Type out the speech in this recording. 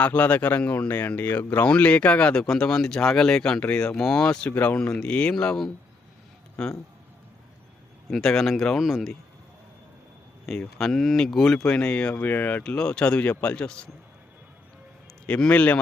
ఆహ్లాదకరంగా ఉన్నాయండి. గ్రౌండ్ లేక కాదు, కొంతమంది జాగా లేక అంటారు. ఇది మస్తు గ్రౌండ్ ఉంది, ఏం లాభం? ఇంతగానం గ్రౌండ్ ఉంది, అయ్యో అన్నీ కూలిపోయినాయి. వాటిలో చదువు చెప్పాల్సి వస్తుంది. ఎమ్మెల్యే.